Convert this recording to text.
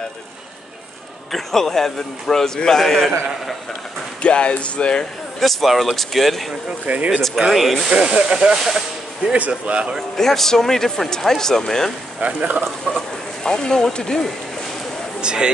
Girl having, bros buying, guys there. This flower looks good. Okay, here's a flower. It's green. Here's a flower. They have so many different types though, man. I know. I don't know what to do.